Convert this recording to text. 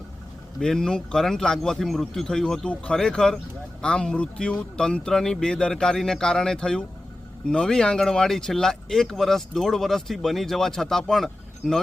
બેનનું current લાગવાથી મૃત્યુ થયું હતું. ખરેખર આ મૃત્યુ તંત્રની બેદરકારીને કારણે થયું. નવી આંગણવાડી છેલ્લા એક વર્ષ દોઢ વર્ષથી બની જવા છતાં પણ.